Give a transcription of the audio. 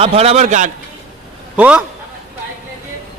હા, બરાબર ગાડ હો.